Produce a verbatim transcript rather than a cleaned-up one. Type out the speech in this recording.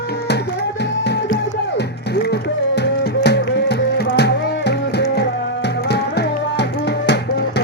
जय देव जय देव.